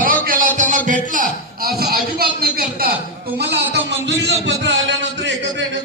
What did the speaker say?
ठराव केला, त्यांना भेटला, असं अजिबात न करता तुम्हाला आता मंजुरीचं पत्र आल्यानंतर एकत्र येण्याचं.